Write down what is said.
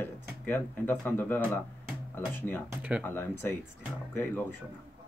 כן? אני דווקא מדבר על השנייה, על האמצעית, סליחה, אוקיי? לא ראשונה.